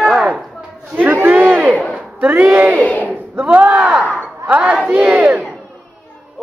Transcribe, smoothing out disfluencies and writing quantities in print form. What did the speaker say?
4, 3, 2, 1.